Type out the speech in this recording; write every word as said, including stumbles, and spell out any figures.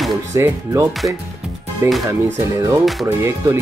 Moisés López, Benjamín Celedón, Proyecto.